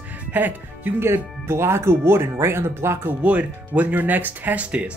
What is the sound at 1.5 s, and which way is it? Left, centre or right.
Speech, right.